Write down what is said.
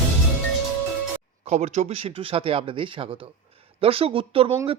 খবর 24 ইন্টুর সাথে আপনাদের স্বাগত। দর্শক, উত্তরবঙ্গে